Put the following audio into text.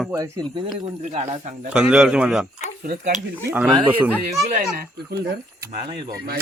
शिल्पी तरी कोणतरी काढा चांगला. संध्याकाळची मजा. सुरत काढ शिल्पी. अंगणात बसून. विपुल धर.